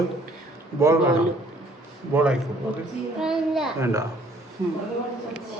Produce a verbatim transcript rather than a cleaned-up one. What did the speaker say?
Ball വേണോ? Ball ആയിക്കോളൂ. വേണ്ട. വേണ്ട.